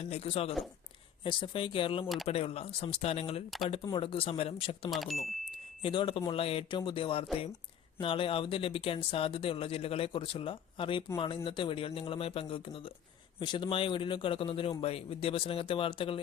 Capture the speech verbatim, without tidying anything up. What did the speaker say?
ചാനലിലേക്ക് സ്വാഗതം. S F I Keralam ഉൾപ്പെടെയുള്ള സംസ്ഥാനങ്ങളിൽ പഠിപ്പ് മുടക്ക് സമരം ശക്തമാകുന്നു. ഇതോടൊപ്പമുള്ള ഏറ്റവും പുതിയ വാർത്തയും നാളെ അവധി ലഭിക്കാൻ സാധ്യതയുള്ള ജില്ലകളെക്കുറിച്ചുള്ള അറിയിപ്പുമാണ് ഇന്നത്തെ വീഡിയോയിൽ നിങ്ങളുമായി പങ്കുവയ്ക്കുന്നത്. വിശദമായ വീഡിയോയിലേക്ക് കടക്കുന്നതിന് മുമ്പായി വിദ്യാഭ്യാസ രംഗത്തെ വാർത്തകൾ.